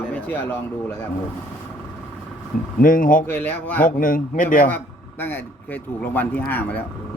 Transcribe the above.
ไม่เชื่อลองดูเลยครับผม 16 เคยแล้วว่า 61เม็ดเดียว ว่าตั้งแต่เคยถูกรางวัลที่5มาแล้ว